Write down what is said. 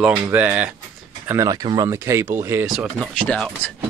Along there, and then I can run the cable here. So I've notched out